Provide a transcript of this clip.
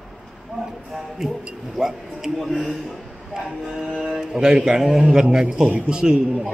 Quá. Ở đây được cái nó gần ngay cái phở Hikutsu.